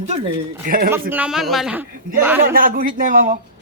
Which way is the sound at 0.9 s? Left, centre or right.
Centre.